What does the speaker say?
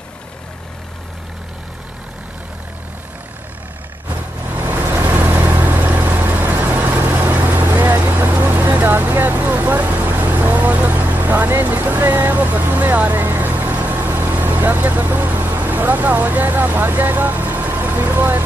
ये है जी कट्टू उसने डाल दिया इसके ऊपर, तो वो जो दाने निकल रहे हैं वो गट्टू में आ रहे हैं। जब ये गट्टू थोड़ा सा हो जाएगा, भर जाएगा, तो फिर वो।